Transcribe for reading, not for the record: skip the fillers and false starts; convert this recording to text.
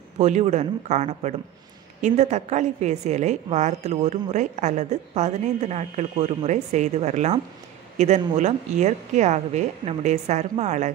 பொலிவுடனும் காணப்படும். இந்த தக்காளி ஃபேஷியலை வாரத்தில் ஒரு முறை அல்லது 15 நாட்களுக்கு ஒரு முறை செய்து வரலாம். இதன் மூலம் இயற்கையாகவே நம்முடைய சரும அழகு.